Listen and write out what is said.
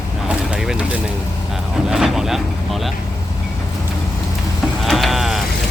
ใส่เคเบิลอีกเส้นหนึ่งออกแล้วออกแล้วออกแล้ว เรียบ